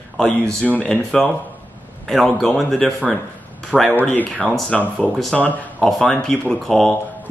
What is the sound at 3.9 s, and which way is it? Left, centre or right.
Speech, left.